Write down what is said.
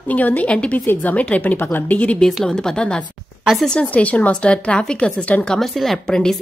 நீங்கள் வந்து NTPC எக்ஸாமே try பண்ணி பார்க்கலாம். டிகிரி பேஸில் வந்து பார்த்தா அந்த assistant station master, traffic assistant, commercial apprentice.